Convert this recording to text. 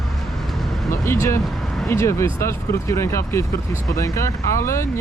No idzie wystać w krótkim rękawku i w krótkich spodenkach, ale nie.